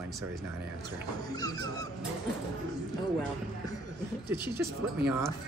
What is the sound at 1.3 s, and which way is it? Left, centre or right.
Dog, centre.